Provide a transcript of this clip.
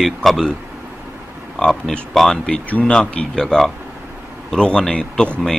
कबल आपने उस पान पे चूना की जगह रोगन तुख्म।